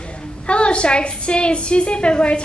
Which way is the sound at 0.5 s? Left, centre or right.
Left.